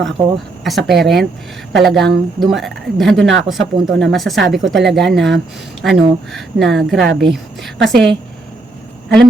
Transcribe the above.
Ako as a parent, talagang nandun na ako sa punto na masasabi ko talaga na ano, na grabe. Kasi alam